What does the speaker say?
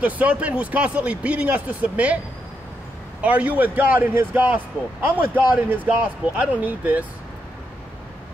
The serpent who's constantly beating us to submit? Are you with God in his gospel? I'm with God in his gospel. I don't need this.